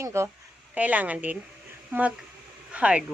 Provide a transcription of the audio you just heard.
Linggo, kailangan din mag hard.